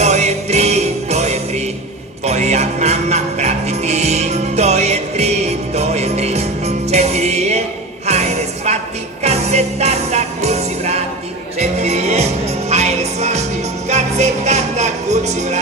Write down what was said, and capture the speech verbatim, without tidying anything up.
To je tri, to je tri, tvoja mama, brat i ti. To je tri, to je tri, četiri je, hajde shvati, kad se tata kući vrati. Četiri je, hajde shvati, kad se tata kući vrati.